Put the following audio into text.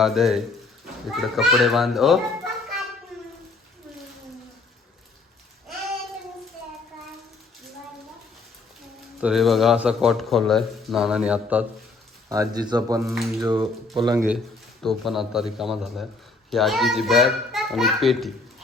गाद्या आहे इकडे, कपडे बांध ओ. तर हे बघा, असा कॉट खोललाय नानानी आत्ताच. आजीचा पण जो पलंग आहे तो पण आता रिकामा झालाय. ही आजीची बॅग आणि पेटी.